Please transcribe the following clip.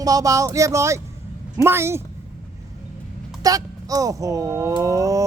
เบาๆ เรียบร้อย ไหม ตักโอ้โห